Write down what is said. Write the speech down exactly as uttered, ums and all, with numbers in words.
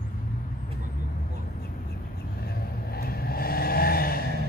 It might be on the floor.